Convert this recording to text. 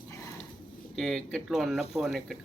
કે કેટલો નફો અને કેટલો.